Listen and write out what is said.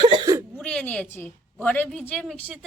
গুঁড়িয়ে নিয়েছি। ঘরে ভিজিয়ে মিক্সিতে।